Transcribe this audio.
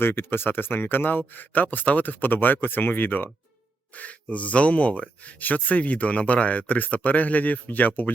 Підписатись на мій канал та поставити вподобайку цьому відео. За умови, що це відео набирає 300 переглядів, я публікую.